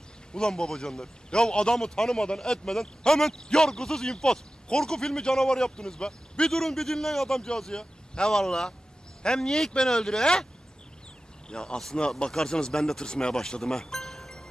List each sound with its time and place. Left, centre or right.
0.3 s speech: centre
11.4 s speech: centre